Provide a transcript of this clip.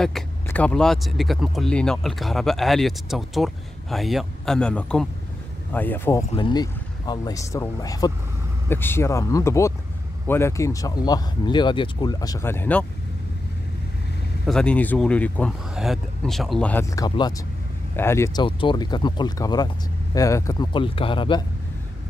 الكابلات اللي كتنقل لينا الكهرباء عالية التوتر، ها هي امامكم، ها هي فوق مني، الله يستر والله يحفظ. داكشي راه مضبوط، ولكن ان شاء الله ملي غادي تكون الأشغال هنا غادي نزولوا لكم هاد ان شاء الله هاد الكابلات عالية التوتر اللي كتنقل الكابلات، كتنقل الكهرباء.